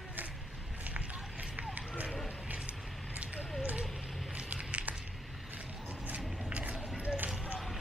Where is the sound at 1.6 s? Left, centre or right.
Right.